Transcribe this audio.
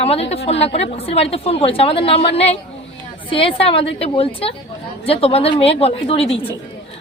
আমাদেরকে ফোন না করে পাশের বাড়িতে ফোন করেছে, আমাদের নাম্বার নেই। সে এসে আমাদেরকে বলছে যে তোমাদের মেয়ে গলায় দড়ি দিয়েছে।